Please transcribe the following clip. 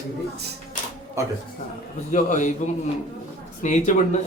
Okay. അപ്പൊ ഇപ്പം സ്നേഹിച്ച പെണ്ണ്.